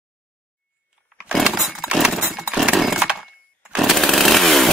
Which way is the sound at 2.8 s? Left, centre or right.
Centre.